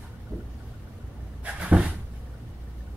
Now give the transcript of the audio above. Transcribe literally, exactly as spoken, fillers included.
(no speech)